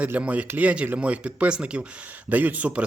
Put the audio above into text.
Для моїх клієнтів, для моїх підписників дають супер.